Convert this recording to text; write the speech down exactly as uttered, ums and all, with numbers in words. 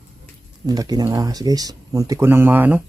Ang laki ng ahas guys. Muntik ko nang maano.